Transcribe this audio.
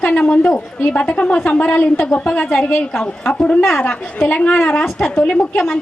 కన్నా ముందు ఈ బతుకమ్మ సంబరాలు ఇంత గొప్పగా జరిగేవి కావు. అప్పుడున్న తెలంగాణ రాష్ట్ర తొలి ముఖ్యమంత్రి.